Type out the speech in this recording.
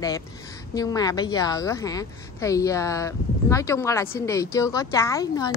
Đẹp. Nhưng mà bây giờ á hả thì nói chung là Cindy chưa có trái nên.